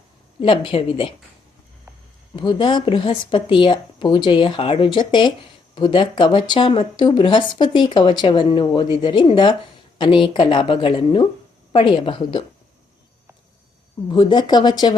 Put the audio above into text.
ಲಭ್ಯವಿದೆ. ಬುಧ ಬೃಹಸ್ಪತಿಯ ಪೂಜೆಯ ಹಾಡು ಜೊತೆ ಬುಧ ಕವಚ ಮತ್ತು ಬೃಹಸ್ಪತಿ ಕವಚವನ್ನು ಓದಿದರಿಂದ ಅನೇಕ ಲಾಭಗಳನ್ನು ಪಡೆಯಬಹುದು. ಬುಧ ಕವಚ.